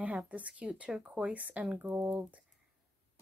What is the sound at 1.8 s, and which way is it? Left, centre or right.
Speech, right.